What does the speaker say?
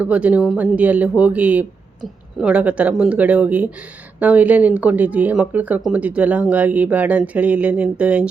ನೋಡ್ಬೋದು ನೀವು, ಮಂದಿ ಅಲ್ಲಿ ಹೋಗಿ ನೋಡಕತ್ತಾರ ಮುಂದ್ಗಡೆ ಹೋಗಿ. ನಾವು ಇಲ್ಲೇ ನಿಂತ್ಕೊಂಡಿದ್ವಿ, ಮಕ್ಳು ಕರ್ಕೊಂಬಂದಿದ್ವಲ್ಲ, ಹಾಗಾಗಿ ಬೇಡ ಅಂಥೇಳಿ ಇಲ್ಲೇ ನಿಂತು.